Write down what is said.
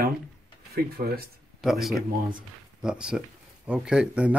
Think first, and then give my answer. That's it. Okay, then.